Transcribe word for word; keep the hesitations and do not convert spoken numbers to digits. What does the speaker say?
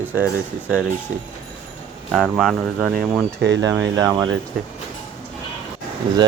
চাই রয়েছি চাই রয়েছি। আর মানুষজন এমন ঠেইলা মেইলা আমার।